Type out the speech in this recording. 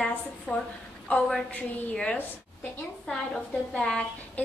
Lasted for over 3 years. The inside of the bag